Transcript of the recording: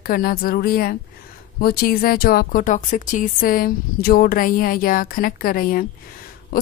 करना ज़रूरी है। वो चीज़ें जो आपको टॉक्सिक चीज़ से जोड़ रही हैं या कनेक्ट कर रही हैं।